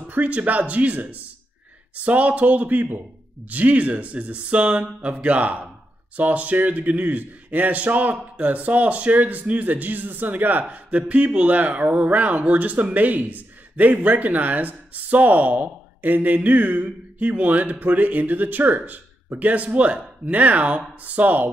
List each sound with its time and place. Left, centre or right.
0.1 s a man's voice: right